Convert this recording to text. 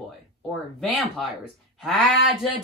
Or vampires had to